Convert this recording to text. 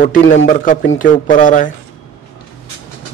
14 number का pin के ऊपर आ रहा है।